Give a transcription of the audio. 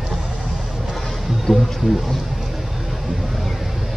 Don't you?